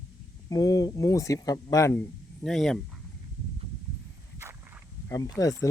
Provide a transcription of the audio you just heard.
หมู่ 10ครับบ้านยะเหียม อำเภอเส